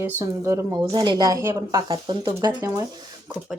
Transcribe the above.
सुंदर मऊ झालेलं आहे. आपण पाकात पण तूप घातल्यामुळे खूपच.